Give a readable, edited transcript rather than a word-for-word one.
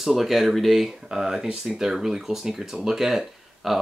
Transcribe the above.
To look at every day. I just think they're a really cool sneaker to look at.